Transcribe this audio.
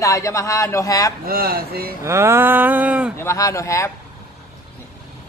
Yamaha no have. See. Ah. Yamaha no have.